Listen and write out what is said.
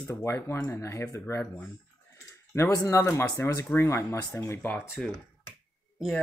The white one, and I have the red one. And there was another Mustang. There was a Greenlight Mustang we bought too. Yeah.